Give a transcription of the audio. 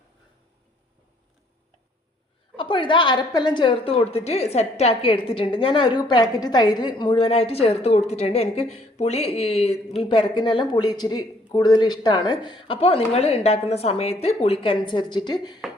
അപ്പോൾ ഇതാ അരപ്പെല്ലാം ചേർത്ത് കൊടുത്തിട്ട് സെറ്റാക്കി എടുത്തിട്ടുണ്ട്. ഞാൻ ഒരു പാക്കറ്റ് തൈര് മുഴുവനായിട്ട് ചേർത്ത് കൊടുത്തിട്ടുണ്ട്. എനിക്ക് പുളി ഈ പെരക്കിനെല്ലാം പുളി ഇച്ചിരി കൂടുതൽ ഇഷ്ടമാണ്. അപ്പോൾ നിങ്ങൾ ഉണ്ടാക്കുന്ന സമയത്ത് പുളിക്കനുസരിച്ചിട്ട്